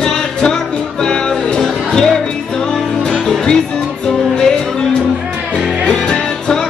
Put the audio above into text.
I talk about it, carries on, the reasons only new. When I talk.